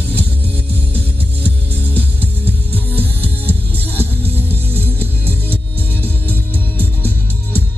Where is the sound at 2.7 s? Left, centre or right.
Left.